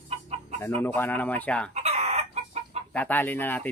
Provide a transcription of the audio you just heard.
Nanunuka na naman siya. Tatali na natin.